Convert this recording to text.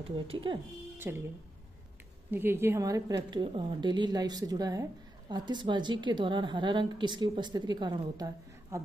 है, ठीक है। चलिए देखिए, ये हमारे डेली लाइफ से जुड़ा है। आतिशबाजी के दौरान हरा रंग किसकी उपस्थिति के कारण होता है? आप।